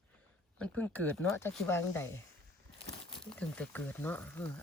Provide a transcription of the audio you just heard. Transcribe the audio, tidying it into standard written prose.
มันเพิ่งเกิดเนาะจักสิวางใด มันถึงจะเกิดเนาะเออ